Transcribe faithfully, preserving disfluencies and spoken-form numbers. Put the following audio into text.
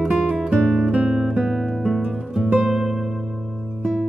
(no speech)